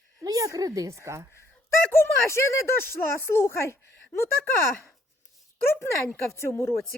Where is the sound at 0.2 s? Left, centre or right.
Right.